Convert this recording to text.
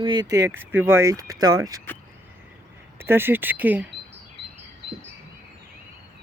Чуєте, як співають пташки? Пташечки.